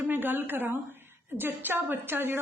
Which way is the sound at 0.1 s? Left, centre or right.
Right.